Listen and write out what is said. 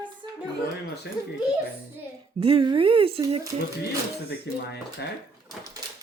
Нові машинки, які файні. Дивися, яке. Hot Wheels ти такі маєш, так?